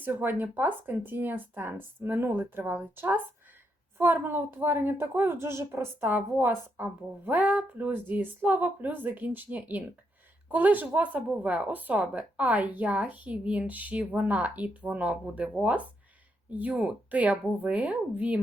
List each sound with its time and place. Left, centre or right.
0.0 s a woman's voice: right
6.1 s a woman's voice: right
16.5 s a woman's voice: right